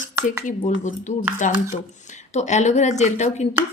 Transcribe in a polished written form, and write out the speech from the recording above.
সে কি বলবো, দুর্দান্ত। তো অ্যালোভেরা জেলটাও কিন্তু।